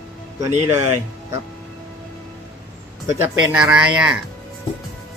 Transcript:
ตัวนี้เลยครับ ก็จะเป็นอะไรอ่ะ